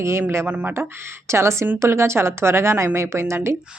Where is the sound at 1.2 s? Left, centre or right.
Right.